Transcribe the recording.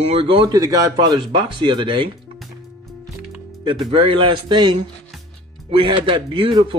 When we were going through the Godfather's box the other day, at the very last thing, we had that beautiful